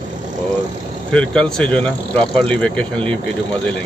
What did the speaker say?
और फिर कल से जो है ना properly vacation leave के जो मज़े लेंगे।